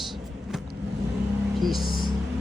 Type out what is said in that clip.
Peace.